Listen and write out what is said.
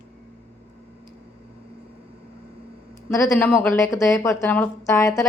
എന്നിട്ട് ഇതിന്റെ മുകളിലേക്ക് ഇതേപോലെ തന്നെ നമ്മൾ താഴത്തെ.